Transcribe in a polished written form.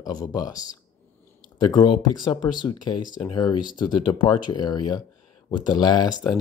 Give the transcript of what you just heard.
Of a bus. The girl picks up her suitcase and hurries to the departure area with the last.